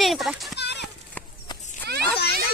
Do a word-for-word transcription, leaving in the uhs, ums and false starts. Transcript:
नहीं पता।